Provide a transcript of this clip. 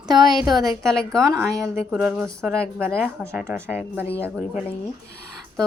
তো এই তো দেইকতা লাইগ্গন, আঁই অলদে কুরার গোস্তরে একবারে হসাই টসাই একবারে ইয়া গরি ফেলাইয়ি। তো।